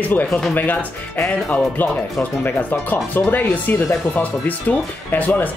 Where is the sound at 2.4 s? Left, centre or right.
Left.